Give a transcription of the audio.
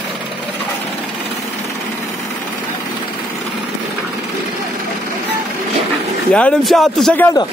2 ನಿಮಿಷ 10 ಸೆಕೆಂಡ್.